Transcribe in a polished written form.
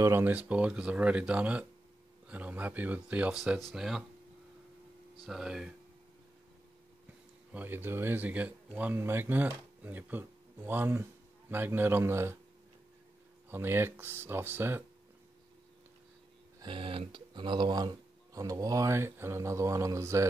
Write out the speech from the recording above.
Do it on this board because I've already done it and I'm happy with the offsets now. So what you do is you get one magnet and you put one magnet on the X offset and another one on the Y and another one on the Z.